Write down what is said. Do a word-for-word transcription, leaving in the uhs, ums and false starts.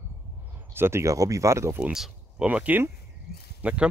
So, Digga, Robby wartet auf uns. Wollen wir gehen? Na komm.